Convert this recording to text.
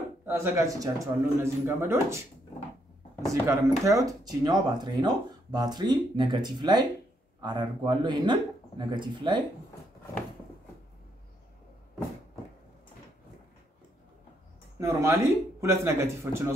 አዘጋጅቻቸዋለሁ እነዚህን ገመዶች። እዚህ ጋር የምታዩት ቺኛዋ ባትሪ ነው። ባትሪ negative ላይ አደርገዋለሁ። ይህንን negative ላይ normally ሁለት negative ኦች ነው።